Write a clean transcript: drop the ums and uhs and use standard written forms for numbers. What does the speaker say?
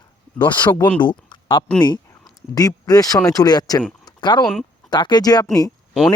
দর্শক বন্ধু, আপনি ডিপ্রেশনে চলে যাচ্ছেন, কারণ তাকে যে আপনি অনেক।